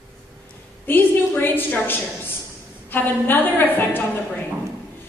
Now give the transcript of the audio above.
These new brain structures have another effect on the brain.